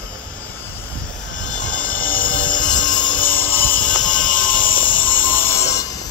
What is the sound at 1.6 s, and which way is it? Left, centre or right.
Music, centre.